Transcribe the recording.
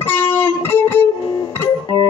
(no speech)